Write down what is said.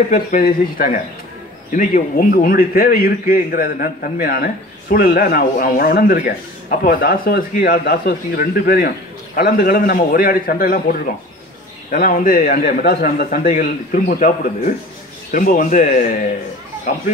பேர் பேசிட்டாங்க. இன்னைக்கு உன்னுடைய தேவை இருக்குங்கிற தன்மை நான் சூழலில் நான் உணர்ந்திருக்கேன். அப்போ தாஸ்தோஸ்கி ரெண்டு பேரையும் கலந்து கலந்து நம்ம உரையாடி சண்டையெல்லாம் போட்டிருக்கோம். இதெல்லாம் வந்து அங்கே மெட்ராஸில் நடந்த சண்டைகள் திரும்ப தேவைப்படுது. திரும்ப வந்து கம்ப்ளீட்.